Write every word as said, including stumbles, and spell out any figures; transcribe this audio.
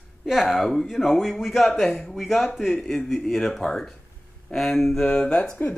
Yeah, you know, we, we got the we got the, it apart, and uh, that's good.